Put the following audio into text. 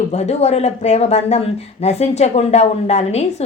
వధూవరుల ప్రేమ బంధం నశించకుండా ఉండాలని.